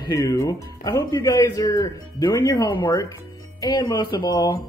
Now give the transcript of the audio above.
Who. I hope you guys are doing your homework, and most of all,